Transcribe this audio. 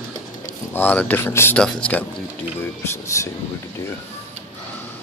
A lot of different stuff that's got loop-de-loops. Let's see what we could do.